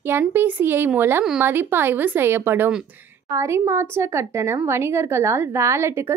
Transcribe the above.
NPCI மூலம் மதிப்பாய்வு செய்யப்படும். பரிமாற்ற கட்டணம் வணிகர்களால் வாலெட்டுக்கு.